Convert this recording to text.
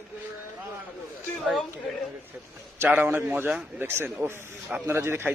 চাটা অনেক মজা, দেখছেন? ওফ, আপনারা যদি খাই।